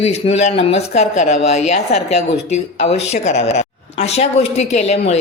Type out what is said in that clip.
विष्णूला नमस्कार करावा, यासारख्या गोष्टी अवश्य कराव्या. अशा गोष्टी केल्यामुळे.